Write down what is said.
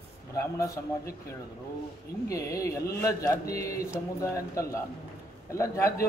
ಬ್ರಾಹ್ಮಣ ಸಮಾಜಕ್ಕೆ ಕೇಳಿದ್ರು. ಹಿಂಗೆ ಎಲ್ಲ ಜಾತಿ ಸಮುದಾಯ ಅಂತಲ್ಲ, ಎಲ್ಲ ಜಾತಿಯವರು.